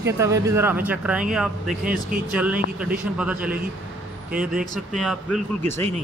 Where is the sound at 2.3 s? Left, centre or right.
Centre.